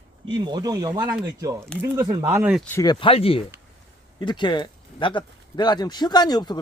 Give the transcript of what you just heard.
이 모종 요만한 거 있죠. 이런 것을 10,000원씩에 팔지. 이렇게 내가 지금 시간이 없어.